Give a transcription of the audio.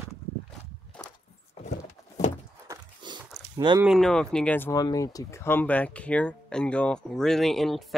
Let me know if you guys want me to come back here and go really in.